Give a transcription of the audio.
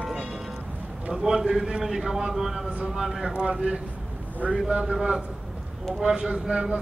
Дозвольте від імені командування Національної гвардії привітати вас, по-перше, з Днем.